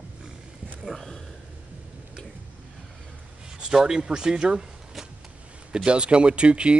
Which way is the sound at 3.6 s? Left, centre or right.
Centre.